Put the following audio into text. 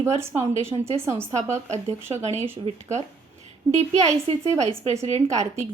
Reverse फाउंडेशनचे संस्थापक अध्यक्ष Ganesh Whittaker, DPICचे vice president Kartik.